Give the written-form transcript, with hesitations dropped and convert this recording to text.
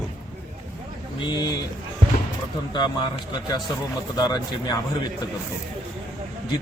मी प्रथमतः महाराष्ट्राच्या सर्व मतदारांचे मी आभार व्यक्त करतो. जी.